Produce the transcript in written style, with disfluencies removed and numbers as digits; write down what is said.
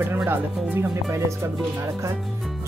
Button में डाल देता हूँ, वो भी हमने पहले इसका वीडियो बना रखा है।